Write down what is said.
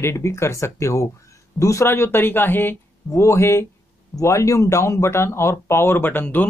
Edit भी कर सकते हो। दूसरा जो तरीका है वो है volume down button और पावर बटन दोनों।